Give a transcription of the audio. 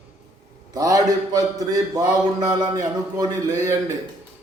తాడిపత్రి బాగుండాలని అనుకొని లేయండి.